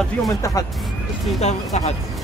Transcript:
فيه من تحت، في تحت.